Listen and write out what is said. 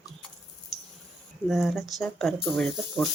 இந்த அரைச்ச பருப்பு விழுதை போட்டு.